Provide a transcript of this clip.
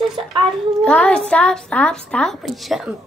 Guys, stop, stop, stop. We shouldn't.